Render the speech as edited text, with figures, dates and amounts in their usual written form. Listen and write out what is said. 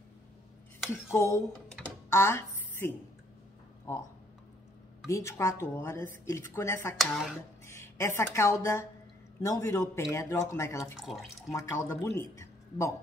Ficou assim, ó. 24 horas, ele ficou nessa calda. Essa calda não virou pedra, ó como é que ela ficou. Ficou uma calda bonita. Bom,